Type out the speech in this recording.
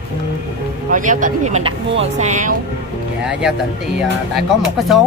Rồi giao tỉnh thì mình đặt mua làm sao? Dạ, giao tỉnh thì tại có một cái số.